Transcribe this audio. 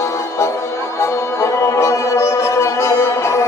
(no speech)